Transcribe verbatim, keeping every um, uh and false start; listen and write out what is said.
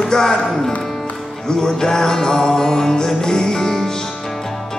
Forgotten who were down on their knees.